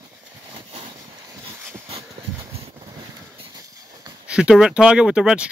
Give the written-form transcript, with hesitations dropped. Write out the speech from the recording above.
Shoot the red target with the red.